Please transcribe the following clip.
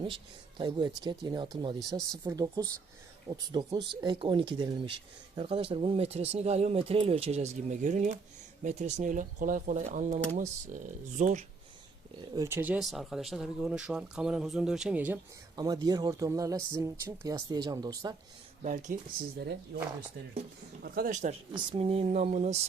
Tabi bu etiket yeni atılmadıysa 09 39 ek 12 denilmiş. Arkadaşlar bunun metresini galiba metreyle ölçeceğiz gibi görünüyor. Metresini öyle kolay kolay anlamamız zor. Ölçeceğiz arkadaşlar. Tabii ki onu şu an kameranın huzurunda ölçemeyeceğim. Ama diğer hortumlarla sizin için kıyaslayacağım dostlar. Belki sizlere yol gösterir. Arkadaşlar ismini, namını,